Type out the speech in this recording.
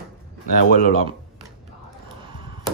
Nè, quên lộn.